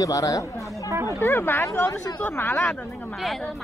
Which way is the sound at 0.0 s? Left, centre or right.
Left.